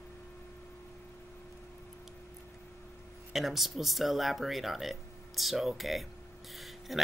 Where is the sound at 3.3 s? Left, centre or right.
Centre.